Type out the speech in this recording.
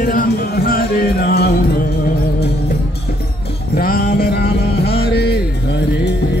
Rama Hare Rama, Rama Rama Hare Hare.